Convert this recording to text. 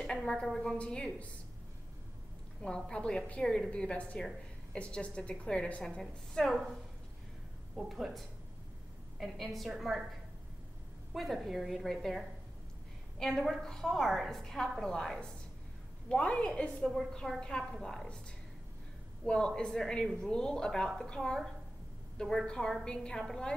End mark are we going to use? Well, probably a period would be the best here. It's just a declarative sentence. So we'll put an insert mark with a period right there. And the word car is capitalized. Why is the word car capitalized? Well, is there any rule about the car, the word car being capitalized?